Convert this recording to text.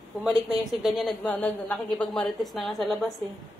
Bumalik na yung sigla niya, nakikipagmarites na nga sa labas eh.